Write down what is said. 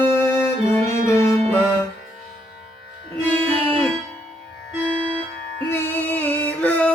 ധ നി ധ പ നീ നീല.